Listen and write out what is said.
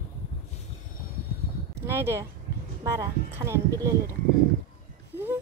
नायदो बारा खानायानो बिरलायलायदों।